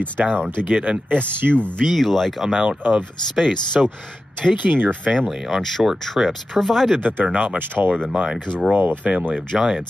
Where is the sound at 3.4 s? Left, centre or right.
Centre.